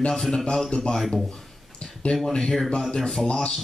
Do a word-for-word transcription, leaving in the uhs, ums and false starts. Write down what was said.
Nothing about the Bible. They want to hear about their philosophy.